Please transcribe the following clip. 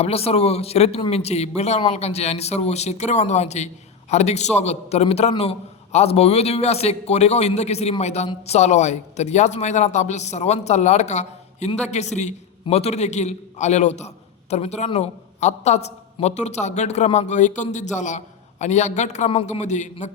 आपल्या सर्व शर्यतप्रेमींचे, बैलगाडा मालकांचे आणि सर्व शेतकरी बांधवांचे हार्दिक स्वागत. तर मित्रांनो, आज भव्य दिव्य असे कोरेगाव हिंदकेसरी मैदान चालू आहे. तर याच मैदानात आपल्या सर्वांचा लाडका हिंदकेसरी मथुर देखील आलेला होता. तर मित्रांनो, आत्ताच मथुरचा गट क्रमांक 29 झाला आणि या गट क्रमांकामध्ये.